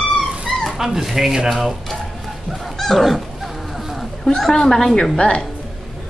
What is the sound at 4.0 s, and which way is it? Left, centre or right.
Speech, centre.